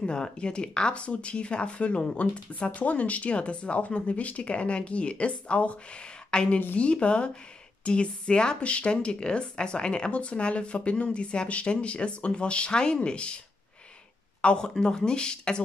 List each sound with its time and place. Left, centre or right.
0.0 s speech: left
14.4 s speech: left